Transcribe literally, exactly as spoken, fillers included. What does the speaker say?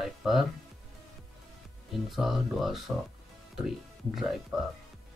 Driver, install DualShock tiga driver.